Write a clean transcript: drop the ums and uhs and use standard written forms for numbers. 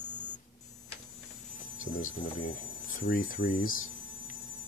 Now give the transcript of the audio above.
So there's going to be 3 threes.